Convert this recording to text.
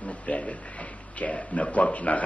Πέρα και με κόκκινα.